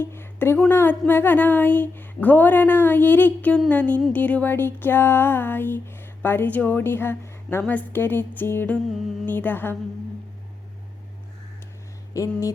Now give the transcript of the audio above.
ത്രിഗുണാത്മകനായി ഘോരനായിരിക്കുന്ന നിന്തിരുവടിക്കായി പരിജോടിഹ നമസ്കരിച്ചിടുന്നിതഹം.